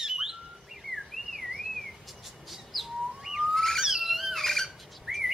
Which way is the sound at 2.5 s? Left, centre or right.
Centre.